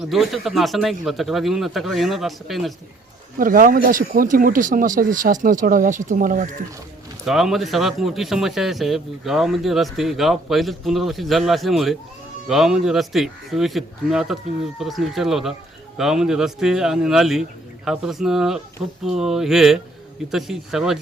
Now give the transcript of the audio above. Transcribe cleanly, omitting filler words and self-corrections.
देऊ शकतात ना, असं नाही की बा तक्रार येऊन तक्रार येणार असं काही नसतं. बरं, गावामध्ये अशी कोणती मोठी समस्या आहे जी शासनाने सोडावी अशी तुम्हाला वाटते? गावामध्ये सर्वात मोठी समस्या आहे साहेब, गावामध्ये रस्ते. गाव पहिलेच पुनर्वसित झालं असल्यामुळे गावामध्ये रस्ते सुव्यवस्थित, तुम्ही आता प्रश्न विचारला होता, गावामध्ये रस्ते आणि नाली हा प्रश्न खूप हे आहे. इथंची सर्वात.